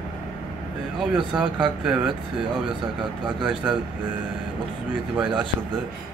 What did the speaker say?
Av yasağı kalktı, evet. Av yasağı kalktı. Arkadaşlar 31 itibariyle açıldı.